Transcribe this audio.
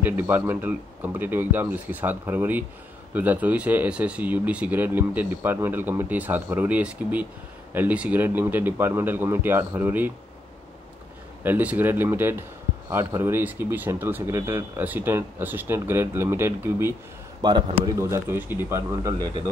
Departmental competitive exam जिसकी 7 फरवरी 2024 है। SSC UDC grade limited departmental committee 7 फरवरी, इसकी भी LDC grade limited departmental committee 8 फरवरी, LDC grade limited 8 फरवरी, इसकी भी central secretary assistant grade limited की भी 12 फरवरी 2024 की डिपार्टमेंटल डेट है।